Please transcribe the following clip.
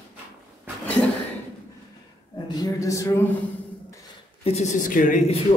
And here this room, it is scary. If you